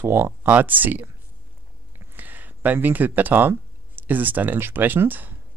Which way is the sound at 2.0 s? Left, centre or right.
Right.